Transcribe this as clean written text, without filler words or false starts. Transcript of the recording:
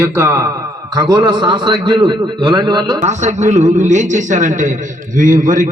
యొక్క ఖగోళ శాస్త్రజ్ఞులు, ఎలాంటి వాళ్ళు? శాస్త్రజ్ఞులు వీళ్ళు ఏం చేశారంటే వారి